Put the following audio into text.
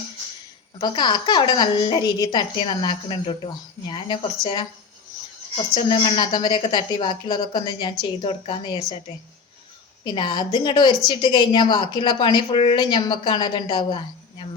അപ്പോൾ കാക്ക അവിടെ നല്ല രീതിയിൽ തട്ടി നന്നാക്കുന്നുണ്ട് കേട്ടോ. ഞാൻ കുറച്ചൊന്ന് മണ്ണാത്തം വരെയൊക്കെ തട്ടി ബാക്കിയുള്ളതൊക്കെ ഒന്ന് ഞാൻ ചെയ്ത് കൊടുക്കാമെന്ന് വിചാരിച്ചിട്ടെ. പിന്നെ അതിങ്ങോട്ട് ഒരിച്ചിട്ട് കഴിഞ്ഞാൽ ബാക്കിയുള്ള പണി ഫുള്ള് ഞമ്മക്കാണല്ലോ ഉണ്ടാവുക.